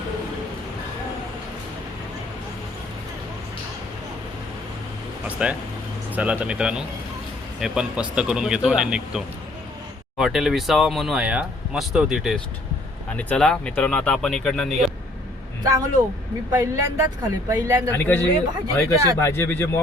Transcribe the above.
मस्त आहे. चला तर मित्रांनो, हे पण पस्त करून घेतो आणि निघतो. हॉटेल विसावा म्हणून आहे हा. मस्त होती टेस्ट. आणि चला मित्रांनो, आता आपण इकडनं निघ. चांगलो, मी पहिल्यांदाच खाले, पहिल्यांदाच. आणि कशी एवढे भाजी हय, कशी त्याच्यात. भाजी बिजी.